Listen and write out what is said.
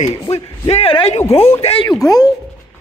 Yeah, there you go. There you go.